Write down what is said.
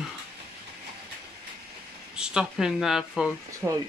Stopping there for a